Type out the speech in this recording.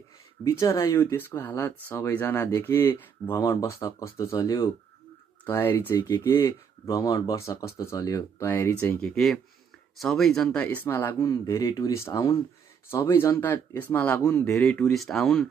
बिचरा यो देशको हालत सबैजना देखे, भ्रमण वर्ष कस्तो चल्यो तयारी चाहिँ के के, भ्रमण वर्ष कस्तो चल्यो तयारी चाहिँ के के। सबै जनता यसमा लागुन् धेरै टुरिस्ट आउन्, सबै जनता यसमा लागुन् धेरै टुरिस्ट आउन्।